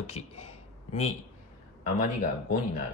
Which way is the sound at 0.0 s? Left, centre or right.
Centre.